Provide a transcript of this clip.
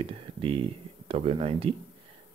The W90.